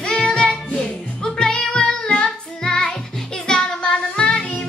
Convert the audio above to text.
Feel that, yeah. We'll play with love tonight. It's not about the money.